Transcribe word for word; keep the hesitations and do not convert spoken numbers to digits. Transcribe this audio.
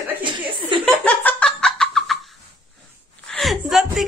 जति।